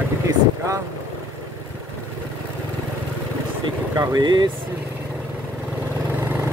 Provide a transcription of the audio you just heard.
Aqui tem esse carro. Não sei que carro é esse.